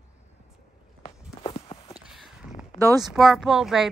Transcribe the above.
Those purple, babe.